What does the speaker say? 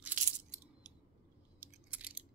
(no speech)